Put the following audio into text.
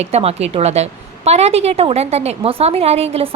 വ്യക്തമാക്കിയിട്ടുള്ളത്. പരാതി കേട്ട ഉടൻ തന്നെ മൊസാമിൽ ആരെയെങ്കിലും